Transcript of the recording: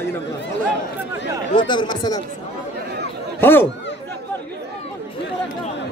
E'lon qilamiz. O'rta bir masala. Halo.